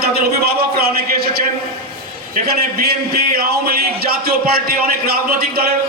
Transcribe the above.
তাদের অভিভাবকরা অনেকে এসেছেন। এখানে বিএনপি, আওয়ামী লীগ, জাতীয় পার্টি, অনেক রাজনৈতিক দলের।